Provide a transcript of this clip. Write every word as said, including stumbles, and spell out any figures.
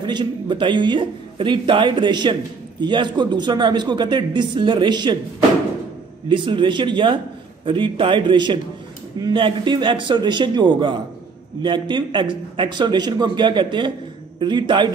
Definition बताई हुई है, रिटार्डेशन, या इसको दूसरा नाम इसको कहते हैं डिसलरेशन, डिसलरेशन या retardation. Negative acceleration जो होगा, नेगेटिव एक्सेलरेशन को हम क्या कहते हैं? रिटार्ड।